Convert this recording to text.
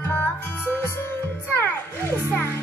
么星星在地上？